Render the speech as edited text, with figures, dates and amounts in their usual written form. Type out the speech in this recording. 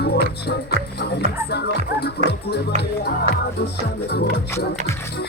Хоче, рік за роком пропливає, а душа не хоче.